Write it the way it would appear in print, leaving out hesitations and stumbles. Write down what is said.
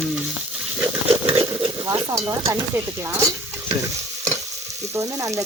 வாசம் வந்தோடனே தண்ணி சேர்த்துக்கலாம். சரி. இப்போ வந்து நான் அந்த